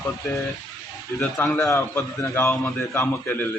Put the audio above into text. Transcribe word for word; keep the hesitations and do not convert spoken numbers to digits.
पण ते इथं चांगल्या पद्धतीने गावामध्ये कामं केलेले.